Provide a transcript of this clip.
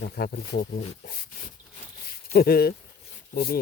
น้องคะ เพิ่นโผล่ขึ้นมาอีก บ่มี